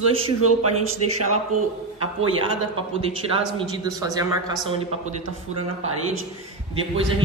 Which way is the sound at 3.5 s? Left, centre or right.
Centre.